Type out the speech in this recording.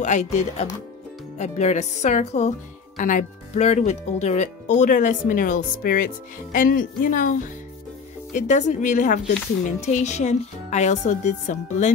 I blurred a circle and I blurred with odorless mineral spirits, and you know, it doesn't really have good pigmentation. I also did some blending.